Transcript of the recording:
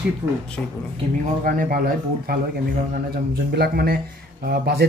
3 Pro। 3 Pro। গেমিঙৰ কাৰণে ভাল হয়, বহুত ভাল হয় গেমিঙৰ কাৰণে। যোনবিলাক মানে বাজেট।